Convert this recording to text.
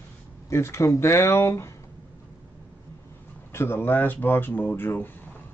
It's come down to the last box mojo.